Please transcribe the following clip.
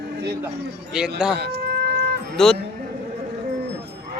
1.10. दूध?